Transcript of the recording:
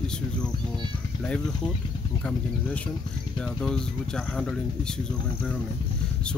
Issues of livelihood, income generation. There are those which are handling issues of environment. So.